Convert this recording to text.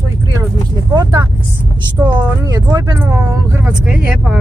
Svojih prirodnih ljepota, što nije dvojbeno, Hrvatska je lijepa.